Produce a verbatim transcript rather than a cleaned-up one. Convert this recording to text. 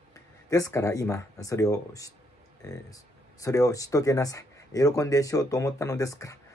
ですから今、それをし、えー、それをし遂げなさい。喜んでしようと思ったのですから。